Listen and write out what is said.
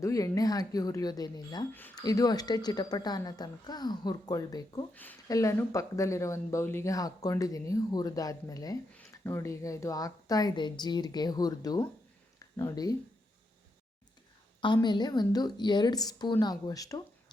ಎಣ್ಣೆ ಹಾಕಿ ಹುರಿಯೋದೇನಿಲ್ಲ, ಇದು ಅಷ್ಟೇ ಚಿಟಪಟ ಅನ್ನೋ ತನಕ ಹುರ್ಕೊಳ್ಬೇಕು. ಎಲ್ಲನೂ ಪಕ್ಕದಲ್ಲಿರೋ ಒಂದು ಬೌಲಿಗೆ ಹಾಕ್ಕೊಂಡಿದ್ದೀನಿ ಹುರಿದಾದ್ಮೇಲೆ. ನೋಡಿ, ಈಗ ಇದು ಆಗ್ತಾಯಿದೆ ಜೀರಿಗೆ ಹುರಿದು ನೋಡಿ. ಆಮೇಲೆ ಒಂದು 2 ಸ್ಪೂನ್ ಆಗುವಷ್ಟು.